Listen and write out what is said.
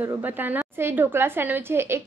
ज़रूर बताना। सही ढोकला सैंडविच है एक।